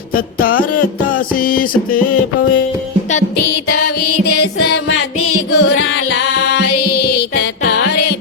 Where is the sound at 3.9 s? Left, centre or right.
Left.